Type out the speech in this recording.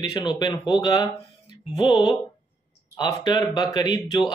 open होगा वो after Bakrid जो